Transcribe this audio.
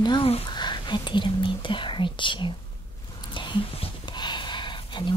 No, I didn't mean to hurt you. And